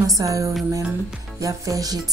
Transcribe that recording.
Sa yo yo menm, y ap fè je.